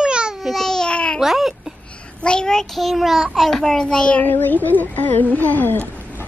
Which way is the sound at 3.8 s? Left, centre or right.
Left.